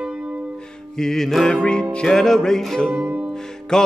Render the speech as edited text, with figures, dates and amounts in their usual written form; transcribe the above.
In every generation, God.